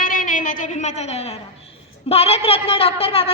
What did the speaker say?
नाही माझ्या भीमाचा दरारा. भारतरत्न डॉक्टर बाबा.